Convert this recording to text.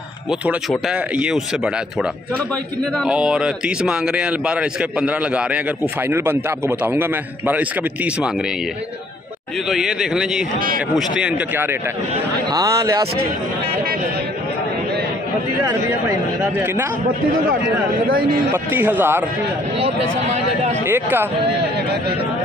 वो थोड़ा छोटा है, ये उससे बड़ा है थोड़ा। चलो भाई, कितने दाम? और 30 मांग रहे हैं, बहरहाल इसका 15 लगा रहे हैं। अगर कोई फाइनल बनता है आपको बताऊंगा मैं। बहरहाल इसका भी 30 मांग रहे हैं ये जी। तो ये देख लें जी, ये पूछते हैं इनका क्या रेट है। हाँ लियास। 32,000 रुपया भाई मंगदा पिया। कितना? 32 तो घट मंगदा ही नहीं। 32,000 एक का।